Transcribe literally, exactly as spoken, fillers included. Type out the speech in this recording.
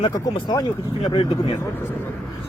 На каком основании вы хотите у меня проверить документы?